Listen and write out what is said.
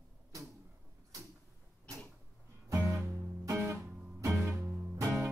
2, 3, 4.